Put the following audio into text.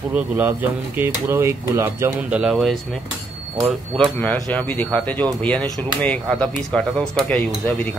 पूरा गुलाब जामुन के पूरा एक गुलाब जामुन डला हुआ है इसमें और पूरा मैश यहाँ भी दिखाते हैं। जो भैया ने शुरू में एक आधा पीस काटा था उसका क्या यूज़ है अभी दिखा।